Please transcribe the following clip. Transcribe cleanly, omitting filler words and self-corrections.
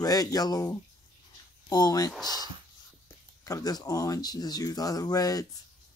Red, yellow, orange. Cut this orange and just use all the reds.